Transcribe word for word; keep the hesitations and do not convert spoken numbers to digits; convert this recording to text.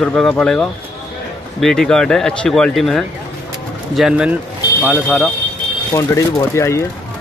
रुपये का पड़ेगा। बीटी कार्ड है, अच्छी क्वालिटी में है, जेन्युइन माल है सारा, क्वान्टिटी भी बहुत ही आई है।